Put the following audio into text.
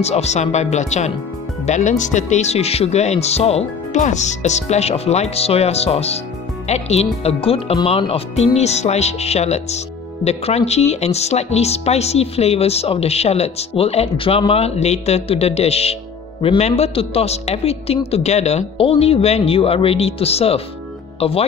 Of sambal belacan. Balance the taste with sugar and salt, plus a splash of light soya sauce. Add in a good amount of thinly sliced shallots. The crunchy and slightly spicy flavors of the shallots will add drama later to the dish. Remember to toss everything together only when you are ready to serve. Avoid